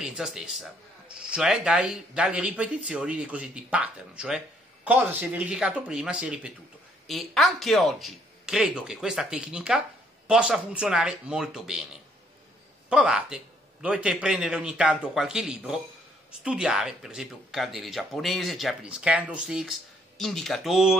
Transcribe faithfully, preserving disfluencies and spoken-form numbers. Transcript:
Stessa, cioè dai, dalle ripetizioni dei cosiddetti pattern, cioè cosa si è verificato prima si è ripetuto. E anche oggi credo che questa tecnica possa funzionare molto bene. Provate, dovete prendere ogni tanto qualche libro, studiare, per esempio candele giapponesi, Japanese candlesticks, indicatori.